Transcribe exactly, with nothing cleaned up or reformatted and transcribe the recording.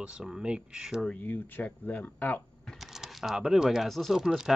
So make sure you check them out. Uh, but anyway, guys, let's open this pack.